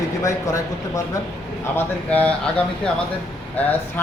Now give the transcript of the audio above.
Easy bike ক্রয় করতে পারবেন। আমাদের আগামীতে আমাদের।